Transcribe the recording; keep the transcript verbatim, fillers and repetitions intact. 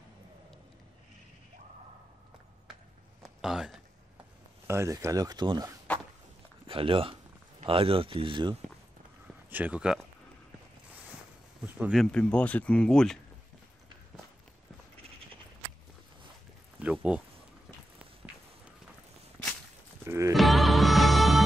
Ajde. Ajde, kalo këtu në. Kalo. Ajde o ti ziu. Që e ka... Mos po vjen pimbasit më ngull. Lupo. E.